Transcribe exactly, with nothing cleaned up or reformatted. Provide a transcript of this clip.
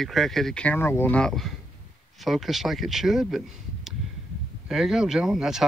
Crackheaded camera will not focus like it should, but there you go, gentlemen. That's how.